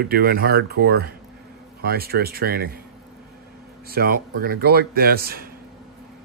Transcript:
Doing hardcore high stress training. So we're gonna go like this.